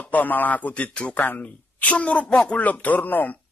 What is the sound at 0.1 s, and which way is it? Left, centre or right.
Speech, left.